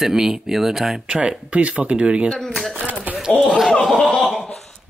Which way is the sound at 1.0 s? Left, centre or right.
Right.